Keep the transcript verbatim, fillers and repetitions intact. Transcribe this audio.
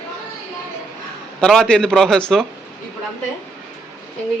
తర్వాత ఏంది ప్రాసెస్? ఇప్పుడు అంతే. ఇంక.